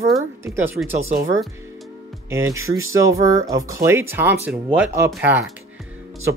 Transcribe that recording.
I think that's retail silver. And true silver of Klay Thompson. What a pack. So